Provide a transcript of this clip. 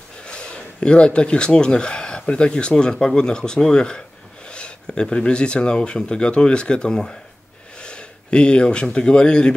Играть при таких сложных погодных условиях. И приблизительно, в общем-то, готовились к этому. И, в общем-то, говорили ребятам.